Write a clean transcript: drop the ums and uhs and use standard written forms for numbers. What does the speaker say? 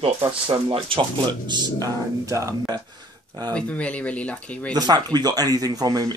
Got us some like chocolates and We've been really, really lucky. Really lucky. the fact We got anything from him.